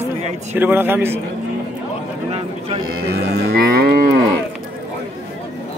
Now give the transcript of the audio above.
Telefon raqamingiz?